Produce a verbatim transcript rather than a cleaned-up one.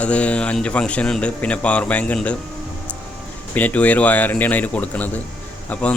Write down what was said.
അത് അഞ്ച് ഫങ്ഷൻ ഉണ്ട്. പിന്നെ പവർ ബാങ്ക് ഉണ്ട്. പിന്നെ ടു ഇയർ വാറണ്ടിയാണ് അതിൽ കൊടുക്കുന്നത്. അപ്പോൾ.